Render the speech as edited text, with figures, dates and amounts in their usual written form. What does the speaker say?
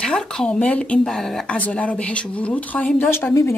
کامل این بر عضله رو بهش ورود خواهیم داشت و می‌بینیم.